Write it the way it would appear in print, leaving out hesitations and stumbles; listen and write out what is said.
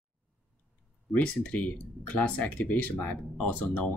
Recently, class activation map, also known